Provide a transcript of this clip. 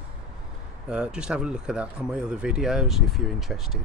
Just have a look at that on my other videos if you're interested.